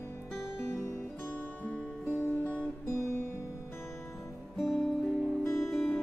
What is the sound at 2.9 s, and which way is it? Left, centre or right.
Music, left.